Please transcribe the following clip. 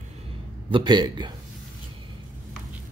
The pig.